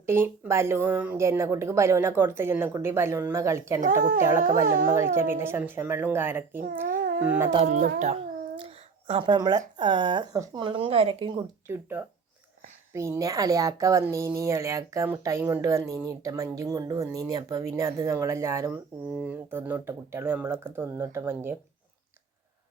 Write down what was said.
കുട്ടി ബലൂൺ ജന്നക്കുട്ടിക്ക് ബലൂണൊക്കെ കൊടുത്ത് ജന്നക്കുട്ടി ബലൂൺമ കളിക്കാൻ കേട്ടോ. കുട്ടികളൊക്കെ ബലൂൺമ കളിക്കാൻ. പിന്നെ ശംശം വെള്ളവും കാരക്കയും ഉമ്മ തന്നിട്ടോ. അപ്പോൾ നമ്മൾ വെള്ളവും കാരക്കയും കുടിച്ചു കേട്ടോ. പിന്നെ അളിയാക്ക വന്നീനി, അളിയാക്ക മുട്ടായും കൊണ്ട് വന്നീനി കേട്ടോ, മഞ്ചും കൊണ്ട് വന്നീനി. അപ്പോൾ പിന്നെ അത് ഞങ്ങളെല്ലാവരും തിന്നിട്ടോ, കുട്ടികൾ നമ്മളൊക്കെ തിന്നിട്ടോ മഞ്ച്.